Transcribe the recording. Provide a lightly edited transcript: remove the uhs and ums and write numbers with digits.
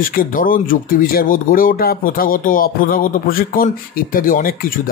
মস্তিষ্কের ধরন, যুক্তি বিচারবোধ গড়ে ওঠা, প্রথাগত ও অপ্রথাগত প্রশিক্ষণ ইত্যাদি অনেক কিছু।